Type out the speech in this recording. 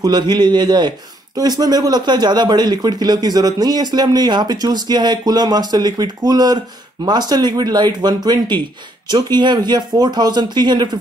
Cooler ही ले लिया जाए। तो इसमें मेरे को लगता है ज्यादा बड़े लिक्विड कूलर की जरूरत नहीं है, इसलिए हमने यहाँ पे चूज किया है cooler master liquid cooler master liquid light 120, जो कि है भैया 4350।